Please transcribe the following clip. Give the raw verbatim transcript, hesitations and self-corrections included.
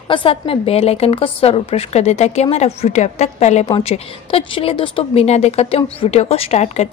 और साथ में बेल आइकन को जरूर प्रेस कर देता कि हमारा वीडियो आप तक पहले पहुंचे। तो चलिए दोस्तों, बिना देर करते हम वीडियो को स्टार्ट करते।